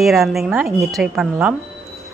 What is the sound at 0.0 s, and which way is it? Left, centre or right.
Speech, centre.